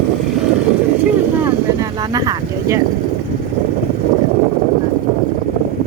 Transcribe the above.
สดชื่นมากเลยนะร้านอาหารเยอะแยะ